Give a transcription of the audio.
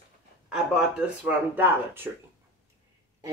I bought this from Dollar Tree.